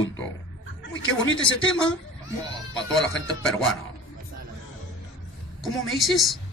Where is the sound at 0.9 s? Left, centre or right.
Left.